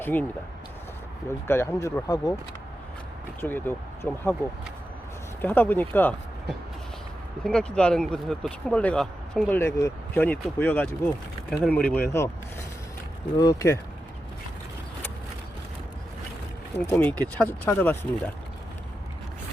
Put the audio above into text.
중입니다. 여기까지 한 줄을 하고 이쪽에도 좀 하고 이렇게 하다 보니까 생각지도 않은 곳에서 또 청벌레 그 변이 또 보여가지고 배설물이 보여서 이렇게 꼼꼼히 이렇게 찾아봤습니다.